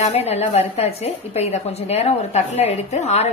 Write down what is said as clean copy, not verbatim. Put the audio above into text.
எல்லாமே நல்லா வறுத்தாச்சு. இப்போ இதை கொஞ்சம் நேரம் ஒரு தட்டில் எடுத்து ஆற